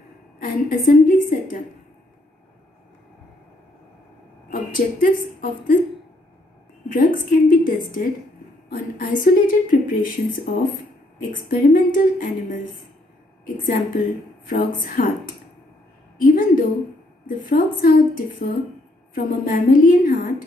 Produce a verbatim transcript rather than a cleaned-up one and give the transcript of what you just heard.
And assembly setup. Objectives of the drugs can be tested on isolated preparations of experimental animals. Example, frog's heart. Even though the frog's heart differ from a mammalian heart,